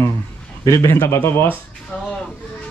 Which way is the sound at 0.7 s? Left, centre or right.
Left.